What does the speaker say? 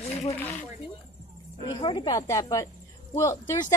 We heard about that, but well, there's